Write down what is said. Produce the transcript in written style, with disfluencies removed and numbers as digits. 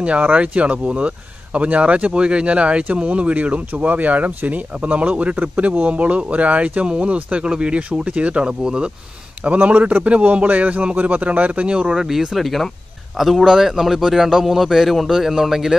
ഞായറാഴ്ചയാണ് പോകുന്നത്. അപ്പോൾ ഞായറാഴ്ച പോയി കഴിഞ്ഞാൽ ആഴ്ച 3 വീഡിയോ ഇടും, ചൊവ്വ, വ്യാഴം, ശനി. അപ്പോൾ നമ്മൾ ഒരു ട്രിപ്പിന് പോകുമ്പോൾ ഒരാഴ്ച 3 ദിവസത്തേക്കുള്ള വീഡിയോ ഷൂട്ട് ചെയ്തിട്ടാണ് പോകുന്നത്. അപ്പോൾ നമ്മളൊരു ട്രിപ്പിന് പോകുമ്പോൾ ഏകദേശം നമുക്കൊരു 10-2500 രൂപയുടെ ഡീസൽ അടിക്കണം. അതുകൂടാതെ നമ്മളിപ്പോൾ ഒരു രണ്ടോ മൂന്നോ പേര് ഉണ്ട് എന്നുണ്ടെങ്കിൽ.